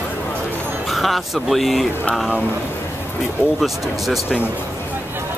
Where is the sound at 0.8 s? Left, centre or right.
Centre.